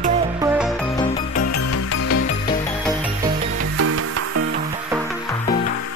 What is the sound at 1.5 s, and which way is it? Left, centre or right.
Music, left.